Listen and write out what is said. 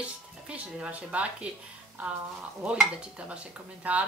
Napišite vaše baki, volim da čitam vaše komentare.